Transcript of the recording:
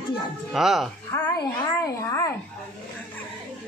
हाँ। हाय हाय हाय।